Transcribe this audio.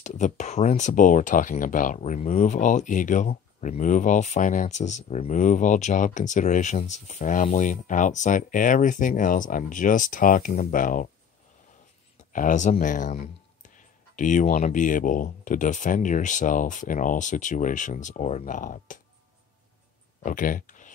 The principle we're talking about, remove all ego, remove all finances, remove all job considerations, family, outside, everything else. I'm just talking about as a man, do you want to be able to defend yourself in all situations or not? Okay?